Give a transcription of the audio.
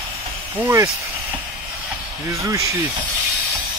Поезд, везущий.